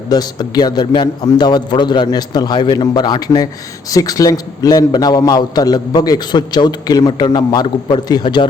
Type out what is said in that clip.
10-11 દરમિયાન Ahmedabad Vadodara national highway number 8ને 6 lane બનાવવામાં આવતા લગભગ 114 કિલોમીટરના માર્ગ ઉપરથી હજારો.